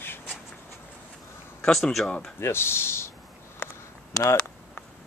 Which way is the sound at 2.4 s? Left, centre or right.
Left.